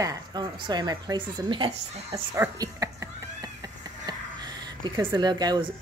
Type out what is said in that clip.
That. Oh, sorry, my place is a mess. Sorry. Because the little guy was